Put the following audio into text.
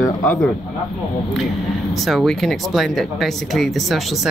Other. So we can explain that basically the social